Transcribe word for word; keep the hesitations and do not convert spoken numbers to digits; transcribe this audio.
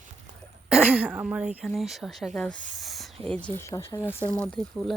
আমার এখানে শশা গাছ, এই যে শশা গাছের মধ্যে ফুল।